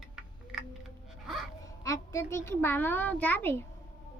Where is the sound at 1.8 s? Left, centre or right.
Centre.